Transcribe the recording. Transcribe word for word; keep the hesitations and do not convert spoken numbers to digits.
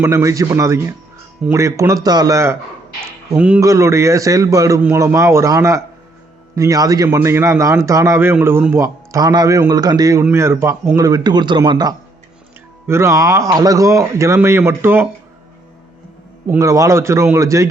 பண்ண முயற்சி பண்ணாதீங்க. உங்களுடைய குணத்தால், உங்களுடைய செயல்பாடு மூலமாக ஒரு ஆணை நீங்கள் ஆதிக்கம் பண்ணீங்கன்னா அந்த ஆண் தானாகவே உங்களை விரும்புவான், தானாகவே உங்களுக்காண்டி உண்மையாக இருப்பான், உங்களை விட்டு கொடுத்துட மாட்டான். வெறும் ஆ அழகும் இளமையும் மட்டும் உங்களை வாழ வச்சிடும், உங்களை ஜெயிக்க.